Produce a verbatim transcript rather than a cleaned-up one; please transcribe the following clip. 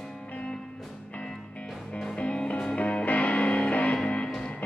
(no speech)